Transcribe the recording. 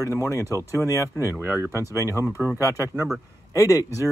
In the morning until 2 in the afternoon. We are your Pennsylvania Home Improvement Contractor number 880.